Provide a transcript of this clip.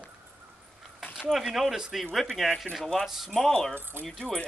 So if you notice, the ripping action is a lot smaller when you do it